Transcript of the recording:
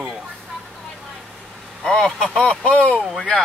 Oh, ho, ho, ho, we got.